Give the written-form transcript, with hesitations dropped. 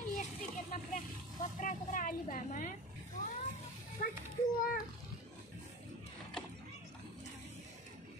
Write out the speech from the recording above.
यस्तै केतना पुरा कतरा कतरा आली भामा। कस्तो।